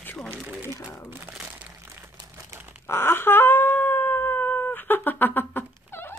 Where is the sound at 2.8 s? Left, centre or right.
Left.